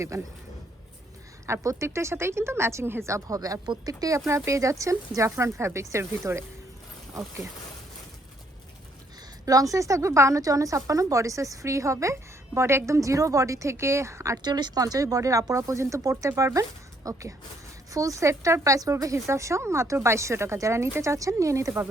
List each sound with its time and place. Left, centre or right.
0.0 s speech: right
1.6 s a woman's voice: right
3.1 s speech: right
4.3 s speech: right
9.5 s speech: right
14.8 s speech: right